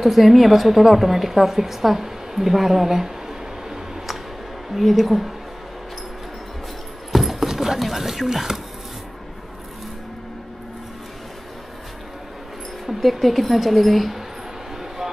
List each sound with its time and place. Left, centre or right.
0.0 s a woman's voice: centre
4.7 s speech: centre
7.1 s clip-clop: centre
7.4 s clip-clop: centre
7.8 s speech: centre
12.8 s speech: centre